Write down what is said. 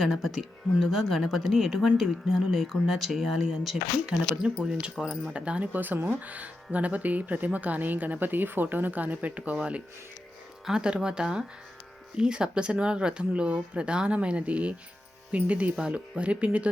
గణపతి. ముందుగా గణపతిని ఎటువంటి విఘ్నాలు లేకుండా చేయాలి అని చెప్పి గణపతిని పూజించుకోవాలన్నమాట. దానికోసము గణపతి ప్రతిమ కానీ గణపతి ఫోటోను కానీ పెట్టుకోవాలి. ఆ తర్వాత ఈ సప్త శనివారాల వ్రతంలో ప్రధానమైనది పిండి దీపాలు. వరి పిండితో.